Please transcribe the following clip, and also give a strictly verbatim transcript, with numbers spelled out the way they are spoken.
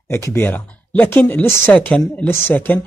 كبيرة. لكن للسكن للسكن.